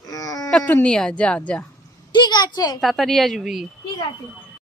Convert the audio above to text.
একটু নিয়ে আয়, যা যা। ঠিক আছে। তাড়াতাড়ি আসবি। ঠিক আছে।